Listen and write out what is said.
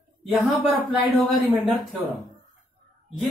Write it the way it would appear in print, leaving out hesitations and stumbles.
यहां पर अप्लाइड होगा रिमाइंडर थ्योरम। ये।